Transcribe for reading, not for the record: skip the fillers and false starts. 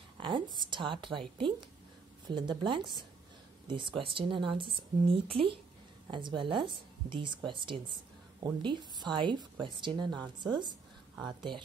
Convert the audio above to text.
And start writing, fill in the blanks, these question and answers neatly, as well as these questions. Only 5 question and answers are there.